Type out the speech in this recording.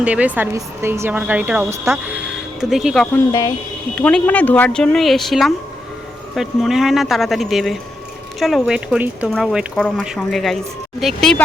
দেবে সার্ভিস। এই যে আমার গাড়িটার অবস্থা, তো দেখি কখন দেয়। একটুখানি মানে ধোয়ার জন্যই এসেছিলাম, বাট মনে হয় না তাড়াতাড়ি দেবে। চলো ওয়েট করি, তোমরা ওয়েট করো আমার সঙ্গে গাইজ। দেখতেই।